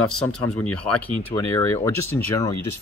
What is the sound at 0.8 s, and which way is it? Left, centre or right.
Speech, centre.